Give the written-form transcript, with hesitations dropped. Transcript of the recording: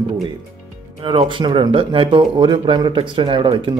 Improve ചെയ്യും. അങ്ങനെ ഒരു ഓപ്ഷൻ ഇവിടെ ഉണ്ട്. ഞാനിപ്പോൾ ഒരു പ്രൈമറി ടെക്സ്റ്റ് ഞാൻ ഇവിടെ വെക്കുന്നു.